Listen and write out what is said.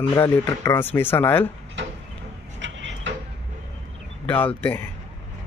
15 litre transmission oil डालते हैं।